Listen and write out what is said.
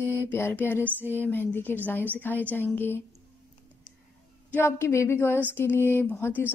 प्यारे प्यारे से मेहंदी के डिज़ाइन सिखाए जाएंगे जो आपकी बेबी गर्ल्स के लिए बहुत ही।